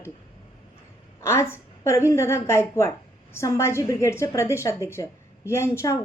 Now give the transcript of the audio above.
आज प्रवीणदादा गायकवाड, संभाजी ब्रिगेडचे प्रदेशाध्यक्ष, यांच्या.